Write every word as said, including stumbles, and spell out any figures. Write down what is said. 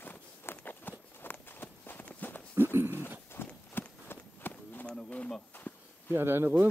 Wo sind meine Römer? Ja, deine Römer.